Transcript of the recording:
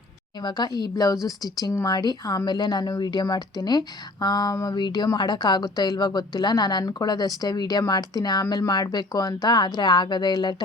ಇವಾಗ ಈ blouse stitching ಮಾಡಿ ಆಮೇಲೆ ನಾನು ವೀಡಿಯೋ ಮಾಡ್ತೀನಿ. ವೀಡಿಯೋ ಮಾಡೋಕ್ಕಾಗುತ್ತಾ ಇಲ್ವಾ ಗೊತ್ತಿಲ್ಲ. ನಾನು ಅಂದ್ಕೊಳ್ಳೋದಷ್ಟೇ, ವೀಡಿಯೋ ಮಾಡ್ತೀನಿ ಆಮೇಲೆ ಮಾಡಬೇಕು ಅಂತ, ಆದರೆ ಆಗೋದೇ ಇಲ್ಲ.